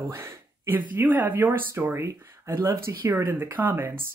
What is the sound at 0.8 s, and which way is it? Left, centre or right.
Speech, right.